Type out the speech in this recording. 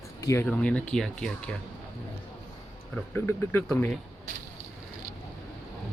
เกียร์อยู่ตรงนี้นะเกียร์เกียร์เกียร์ กระดกดึกดึกดึกดึกตรงนี้